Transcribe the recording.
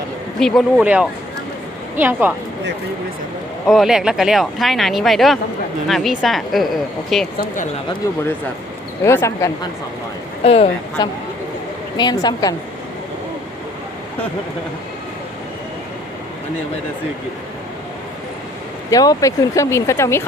พี่บ่รู้แล้ว อิหยังเกาะ แลกไปอยู่บริษัท โอ้ แลกแล้วก็แล้ว ถ่ายหน้านี้ไว้เด้อ หน้าวีซ่า เออ เออ โอเค ส่ำกันล่ะกับอยู่บริษัท เออ ส่ำกัน 1,200 เออ ส่ำ แม่น ส่ำกัน อันนี้ไว้แต่ซื้อกิน เดี๋ยวไปขึ้นเครื่องบินเขาเจ้ามี